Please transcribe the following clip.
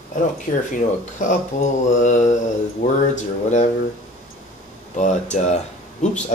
I don't care if you know a couple words or whatever, but oops,